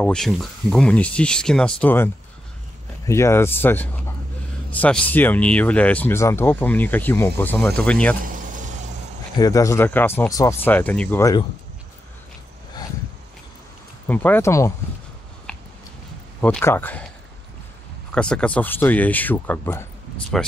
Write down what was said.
Очень гуманистически настроен. Я совсем не являюсь мизантропом никаким образом, этого нет. Я даже до красного словца это не говорю. Поэтому вот как? В конце концов, что я ищу, как бы спросить.